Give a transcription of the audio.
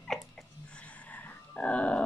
Oh.